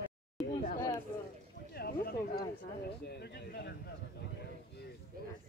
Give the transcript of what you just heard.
He wants to have a roof over his head.